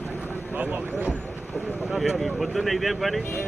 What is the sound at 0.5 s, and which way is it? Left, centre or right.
Speech, right.